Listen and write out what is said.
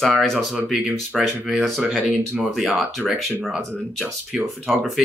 Sari is also a big inspiration for me. That's sort of heading into more of the art direction rather than just pure photography.